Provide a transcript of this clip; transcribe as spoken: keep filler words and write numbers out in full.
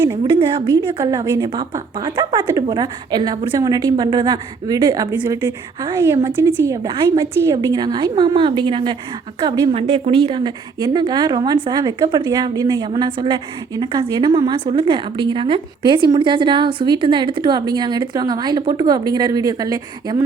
என்னை விடுங்க, வீடியோ காலில் அவ என்னை பாப்பா பார்த்தா பார்த்துட்டு போகிறா, எல்லா புருஷன் பொண்டாட்டியும் பண்ணுறதான் விடு அப்படின்னு சொல்லிட்டு ஹாய் என் மச்சினிச்சி அப்படி, ஹாய் மச்சி அப்படிங்கிறாங்க, ஹாய் மாமா அப்படிங்கிறாங்க. அக்கா அப்படியே மண்டையை குனிகிறாங்க. என்னக்கா ரொமான்ஸா வெக்கப்படுறியா அப்படின்னு யமுனா சொல்ல, என்னக்கா என்ன மாமா சொல்லுங்க அப்படிங்கிறாங்க. பேசி முடிச்சாச்சுடா, ஸ்வீட்டு தான் எடுத்துட்டு வா அப்படிங்கிறாங்க. எடுத்துட்டு வாங்க, வாயில போட்டுக்கோ அப்படிங்கிறார் வீடியோ காலில். யமுனா.